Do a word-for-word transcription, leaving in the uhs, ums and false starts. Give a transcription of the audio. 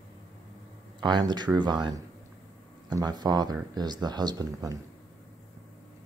I am the true vine, and my Father is the husbandman.